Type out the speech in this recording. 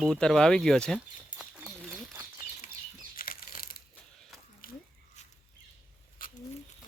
ઉતરવા આવી ગયો છે.